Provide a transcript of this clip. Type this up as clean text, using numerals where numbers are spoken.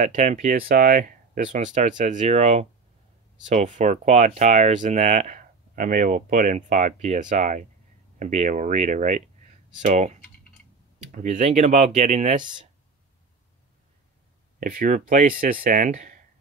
At 10 PSI, this one starts at 0. So for quad tires and that, I'm able to put in 5 PSI and be able to read it, right? So if you're thinking about getting this, if you replace this end,